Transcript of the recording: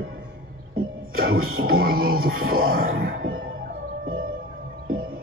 That would spoil all the fun.